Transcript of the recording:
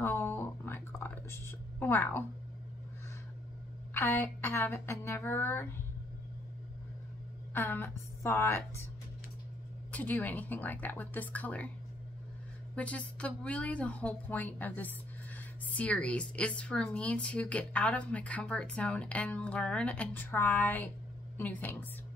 Oh my gosh. Wow. I have never thought to do anything like that with this color, which is really the whole point of this series, is for me to get out of my comfort zone and learn and try new things.